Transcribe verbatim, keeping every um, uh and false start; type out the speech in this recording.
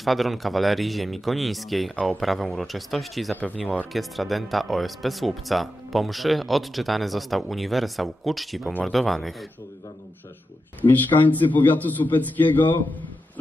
Szwadron Kawalerii Ziemi Konińskiej, a oprawę uroczystości zapewniła orkiestra dęta O S P Słupca. Po mszy odczytany został uniwersał ku czci pomordowanych. Mieszkańcy powiatu słupeckiego.